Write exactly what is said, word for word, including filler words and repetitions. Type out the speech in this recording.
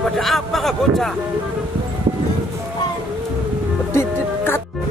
Pada apa kah bocah? Di, di, cut.